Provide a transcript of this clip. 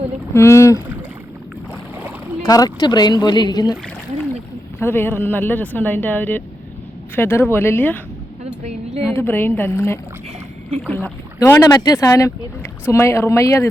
Correct brain പോലെ ഇരിക്കുന്നു. അത് വേറെ നല്ല രസമുണ്ട്. അതിന്റെ ആ ഒരു ഫെദർ പോലെ ഇല്ലയോ? അത് ബ്രെയിൻ തന്നെ. കൊള്ളാം. ഇതുകൊണ്ട് മറ്റേ സാധനം റുമയ്യ.